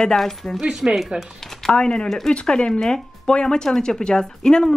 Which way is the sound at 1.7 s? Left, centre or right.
Left.